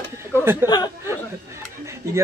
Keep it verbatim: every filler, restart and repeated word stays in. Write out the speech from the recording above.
Ini.